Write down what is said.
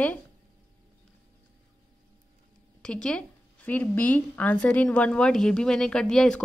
ठीक है। फिर B answer in one word, ये भी मैंने कर दिया, इसको।